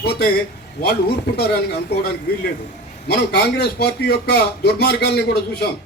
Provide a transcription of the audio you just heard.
పోతే వాళ్ళు ఊరుకుంటారని అనుకోవడానికి వీల్లేదు. మనం కాంగ్రెస్ పార్టీ యొక్క దుర్మార్గాల్ని కూడా చూసాం.